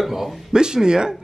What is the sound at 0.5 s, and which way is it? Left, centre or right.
Speech, centre.